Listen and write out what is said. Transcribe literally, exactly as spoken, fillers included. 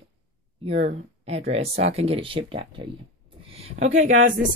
your address so I can get it shipped out to you. Okay, guys, this